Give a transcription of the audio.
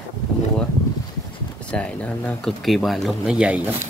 Mua xài nó cực kỳ bền luôn, nó dày lắm.